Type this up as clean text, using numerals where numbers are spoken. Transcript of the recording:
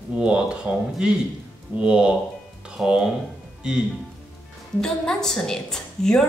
我同意，我同意。 Don't mention it. You're